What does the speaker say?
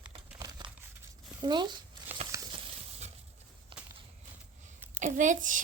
Ne? Evet.